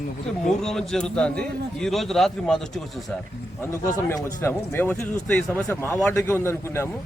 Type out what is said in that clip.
3 రోజుల నుంచి జరుగుతుంది. ఈ రోజు రాత్రి మా దృష్టికి వచ్చింది సార్. అందుకోసం మేము వచ్చినాము. మేము వచ్చి చూస్తే ఈ సమస్య మా వార్డుకే ఉందనుకున్నాము.